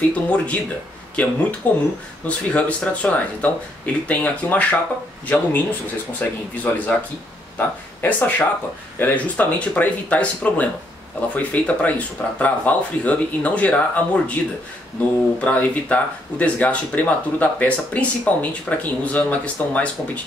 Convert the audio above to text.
Efeito mordida, que é muito comum nos freehubs tradicionais. Então ele tem aqui uma chapa de alumínio, se vocês conseguem visualizar aqui, tá? Essa chapa ela é justamente para evitar esse problema. Ela foi feita para isso, para travar o freehub e não gerar a mordida, para evitar o desgaste prematuro da peça, principalmente para quem usa numa questão mais competitiva.